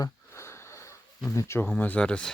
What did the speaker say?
Ну нічого, ми зараз.